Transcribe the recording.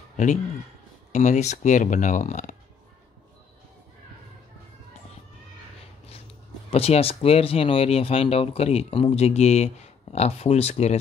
Ready? એમાંથી square બનાવવામાં આવે. પછી આ સ્ક્વેર છે એનો area find out કરી. અમુક જગ્યાએ આ ફૂલ સ્ક્વેર.